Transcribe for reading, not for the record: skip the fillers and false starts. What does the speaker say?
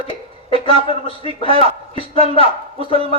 এই কাফের মুশরিক ভাইরা, খ্রিস্টানরা মুসলমান।